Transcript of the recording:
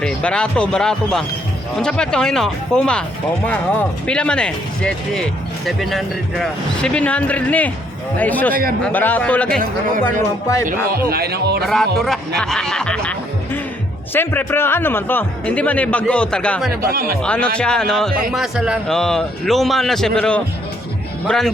Barato, barato ba? Unsa pa to hino? Puma. Puma, oh. Pila man eh? 7, 700 ra. 700 ni. Ay sus, barato lagi. Ang uban, 1.5. Ako. Barato ra. Siyempre, pero ano man to? Hindi man eh bago talaga. Hindi man eh bago. Ano siya, ano? Pangmasa lang. Oh, luma na siya pero brand.